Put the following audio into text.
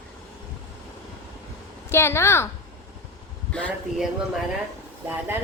કે ના? મારા પિયરમાં મારા દાદા.